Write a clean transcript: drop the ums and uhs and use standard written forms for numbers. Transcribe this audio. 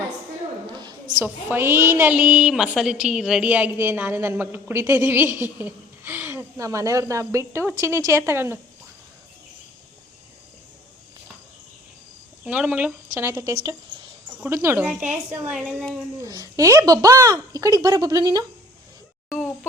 So finally ಮಸಾಲೆ tea ರೆಡಿಯಾಗಿದೆ. ನಾನು ನನ್ನ ಮಗಳು ಕುಡಿತಾ ಇದ್ದೀವಿ. ನಮ್ಮ ಮನೆಯವ್ರನ್ನ ಬಿಟ್ಟು ಚಿನ್ನಿ ಚೇರ್ ತಗೊಂಡು ನೋಡು ಮಗಳು, ಚೆನ್ನಾಯ್ತು ಟೇಸ್ಟು? ಕುಡಿದು ನೋಡು. ಟೇಸ್ಟ್ ಮಾಡಲ್ಲ ನಾನು. ಏ ಬಬ್ಬಾ, ಈ ಕಡೆಗೆ ಬರೋ ಬಬ್ಲು ನೀನು.